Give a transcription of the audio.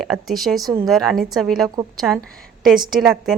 अतिशय सुंदर आणि चवीला खूप छान टेस्टी लागते.